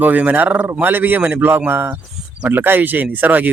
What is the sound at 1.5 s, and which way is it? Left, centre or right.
Speech, right.